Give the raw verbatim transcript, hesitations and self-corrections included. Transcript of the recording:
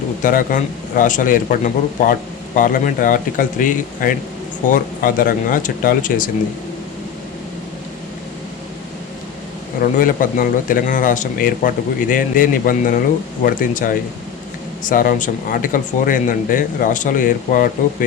ఉత్తరాఖండ్ రాష్ట్రాలు ఏర్పడినప్పుడు Parliament Article three and four ఆధారంగా చట్టాలు చేసింది. రెండు వేల పద్నాలుగులో తెలంగాణ రాష్ట్రం ఏర్పాటుకు ఇదే ఇదే నిబంధనలు వర్తించాయి. సారాంశం: ఆర్టికల్ ఫోర్ ఏంటంటే రాష్ట్రాలు ఏర్పాటు.